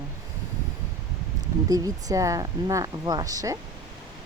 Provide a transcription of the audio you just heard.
Дивіться на ваше.